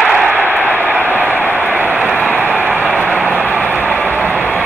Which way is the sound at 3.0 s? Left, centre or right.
Right.